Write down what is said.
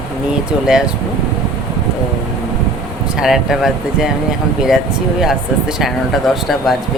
নিয়ে চলে আসবো। তো 8:30 বাজতে যায়, আমি এখন বেরাচ্ছি, ওই আস্তে আস্তে 9:30 10টা বাজবে।